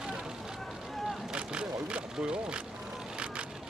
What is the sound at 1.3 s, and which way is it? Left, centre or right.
Vehicle, right.